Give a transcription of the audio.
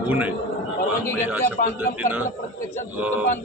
होऊ नये. म्हणजे अशा पद्धतीनं.